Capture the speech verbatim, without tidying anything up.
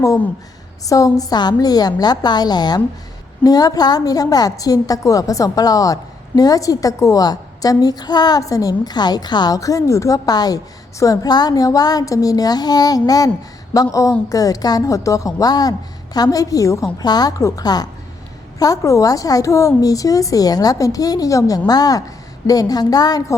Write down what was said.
มุม ทรงสามเหลี่ยมและปลายแหลม เนื้อพระมีทั้งแบบชินตะกั่วผสมปลอด เนื้อชินตะกั่วจะมีคราบสนิมไขขาวขึ้นอยู่ทั่วไป ส่วนพระเนื้อว่านจะมีเนื้อแห้งแน่น บางองค์เกิดการหดตัวของว่านทำให้ผิวของพระขรุขระ พระกรุวัดชายทุ่งมีชื่อเสียงและเป็นที่นิยมอย่างมาก เด่นทางด้านโค